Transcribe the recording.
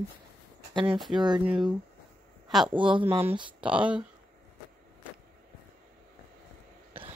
And if you're a new Hot Wheels Mama Star.